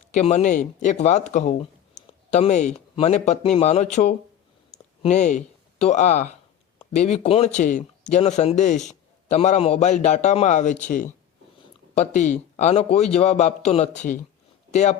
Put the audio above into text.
કે મને એક વાત કહો, તમે મને પત્ની માનો છો ને? તો આ બેબી કોણ છે જેનો સંદેશ તમારા મોબાઈલ ડાટામાં આવે છે? પતિ આનો કોઈ જવાબ આપતો નથી. તે આ.